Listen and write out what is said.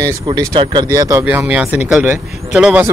Scooty start कर दिया, तो अभी हम यहाँ से निकल रहे हैं। चलो बस।